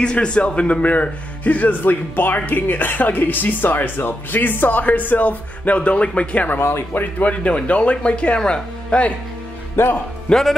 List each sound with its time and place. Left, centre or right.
0.0 s a man's voice: left
6.5 s speech: left
9.8 s speech: left
10.3 s speech: centre